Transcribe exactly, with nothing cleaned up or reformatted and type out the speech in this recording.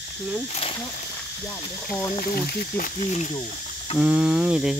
นั้น ย่านเด้อ คนดูที่จิมๆอยู่ อืมนี่เด้